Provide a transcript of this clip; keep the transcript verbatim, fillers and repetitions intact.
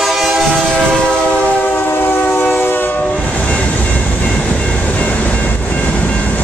(no speech)